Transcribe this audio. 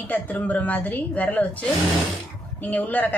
நீட்டாக திரும்புகிற மாதிரி விரலை வச்சு நீங்கள் உள்ளர.